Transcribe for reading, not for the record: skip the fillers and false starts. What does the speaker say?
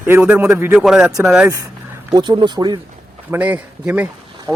এই রোদের মধ্যে ভিডিও করা যাচ্ছে না গাইস, প্রচণ্ড শরীর মানে ঘেমে।